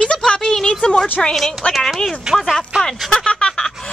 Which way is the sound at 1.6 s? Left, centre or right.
Left.